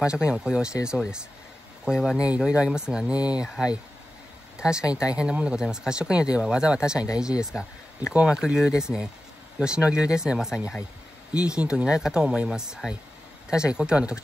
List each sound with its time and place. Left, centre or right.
0.0 s speech: centre
3.2 s speech: left
4.6 s speech: centre